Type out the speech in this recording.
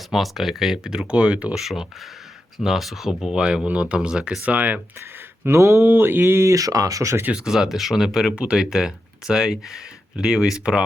Смазка, яка є під рукою, то що насухо буває, воно там закисає. Ну і що ще хотів сказати, що не перепутайте цей лівий з правим.